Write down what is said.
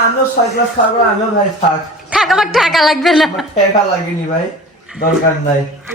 আমিও 6 গ্লাস খাবো, আমিও ভাই থাক। থাক, আমার টাকা লাগবে না। আমার টাকা লাগেনি ভাই, দরকার নাই।